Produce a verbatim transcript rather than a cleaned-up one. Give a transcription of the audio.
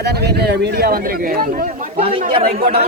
Media வந்திருக்கு. பதிஞ்ச ரெக்கார்டை.